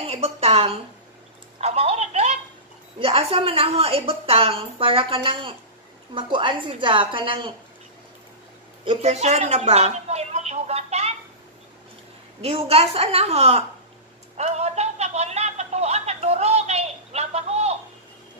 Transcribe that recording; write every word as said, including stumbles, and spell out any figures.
Ibutang. Ah, mao ra gud. Ya asa man ako ibutang para kanang makuan siya kanang i-preserve na ba? Mo gihugasan? Gihugasan na ho. Oo, daw sa kuan na patuwa sa duro kay mabaho.